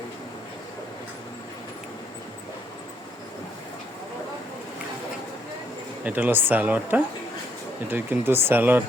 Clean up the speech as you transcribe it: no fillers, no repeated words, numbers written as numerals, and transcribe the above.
এটা হলো সালোয়ারটা, এটা কিন্তু সালোয়ার।